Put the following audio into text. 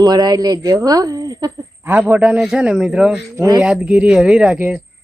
મરાઈ લેજો હો. આ ફોટાને છે ને મિત્રો, હું યાદગીરી એવી રાખીશ.